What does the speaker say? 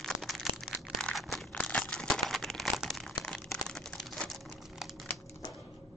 (no speech)